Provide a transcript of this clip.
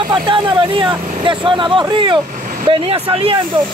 Patana venía de zona Dos Ríos, venía saliendo.